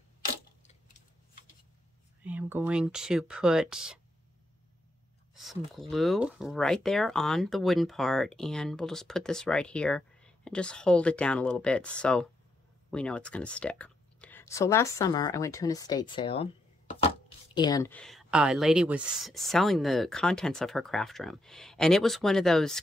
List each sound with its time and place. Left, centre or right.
2.2 s speech: centre
5.3 s speech: centre